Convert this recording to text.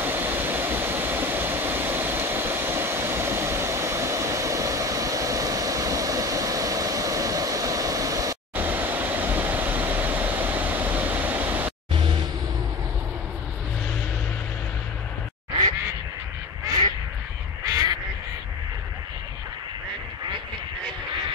(no speech)